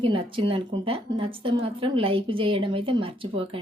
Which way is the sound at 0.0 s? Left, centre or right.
Centre.